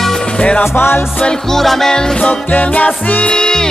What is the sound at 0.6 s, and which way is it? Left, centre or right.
Music, left.